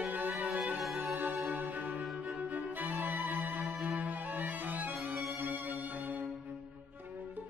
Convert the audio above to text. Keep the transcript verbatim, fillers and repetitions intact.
(no speech)